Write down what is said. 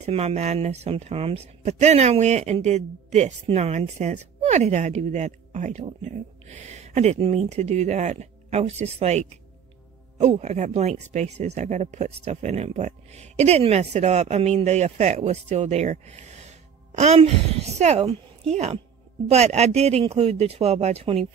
To my madness sometimes. But then I went and did this nonsense. Why did I do that? I don't know. I didn't mean to do that. I was just like, oh, I got blank spaces. I got to put stuff in it, but it didn't mess it up. I mean, the effect was still there. So, yeah. But I did include the 12 by 24.